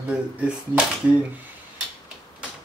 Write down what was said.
Will es nicht gehen.